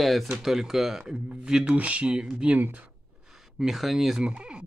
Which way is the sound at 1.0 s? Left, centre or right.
Centre.